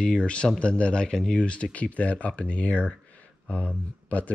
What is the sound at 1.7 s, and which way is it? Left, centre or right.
Speech, left.